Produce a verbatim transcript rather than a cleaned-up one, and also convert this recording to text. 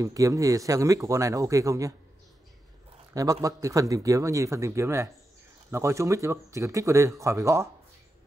Tìm kiếm thì xem cái mic của con này nó ok không nhé. Đây, bác bác cái phần tìm kiếm, bác nhìn phần tìm kiếm này, nó có chỗ mic thì bác chỉ cần kích vào đây khỏi phải gõ.